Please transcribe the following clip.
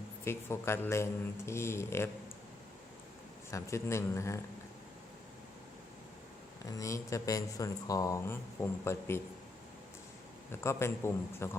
Fix Focus Lens ที่ f 3.1 นะฮะ อันนี้จะเป็นส่วนของปุ่มเปิดปิด แล้วก็เป็นปุ่มส่วนของ